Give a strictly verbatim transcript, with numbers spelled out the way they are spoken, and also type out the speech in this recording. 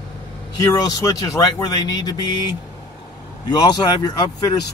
Hero switches right where they need to be. You also have your upfitter.